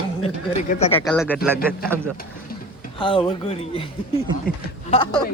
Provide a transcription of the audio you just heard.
ઘરે કરતા કાંઈક અલગ જ લાગે આમ જો. હા, વઘોરી.